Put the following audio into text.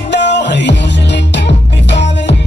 Down. Usually don't be falling.